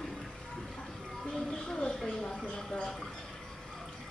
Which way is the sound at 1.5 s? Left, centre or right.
Centre.